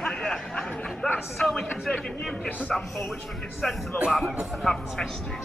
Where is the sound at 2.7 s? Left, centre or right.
Centre.